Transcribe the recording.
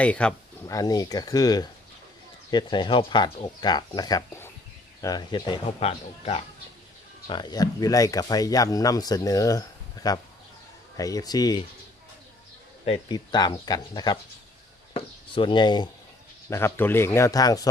ครับ อันนี้ก็คือ เฮ็ดให้เฮาพลาดโอกาสนะครับ เฮ็ดให้เฮาพลาดโอกาส แอดวิไลกับพยายามนำเสนอนะครับ ให้ FC ได้ติดตามกันนะครับ ส่วนใหญ่ นะครับตัวเลขแนวทาง